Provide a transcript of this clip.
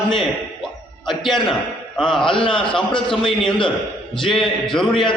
ને અત્યારના હાલના સાંપ્રત સમયની અંદર જે જરૂરિયાત.